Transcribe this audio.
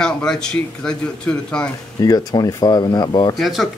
But I cheat because I do it two at a time. You got 25 in that box. Yeah, it's okay.